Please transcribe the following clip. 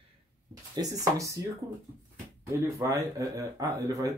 Esse semicírculo ele vai